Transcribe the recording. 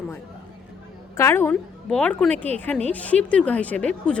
কারণ বর কনেকে এখানে শিব দুর্গা হিসেবে পুজো।